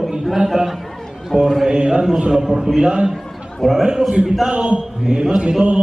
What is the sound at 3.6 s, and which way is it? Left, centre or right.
Speech, centre.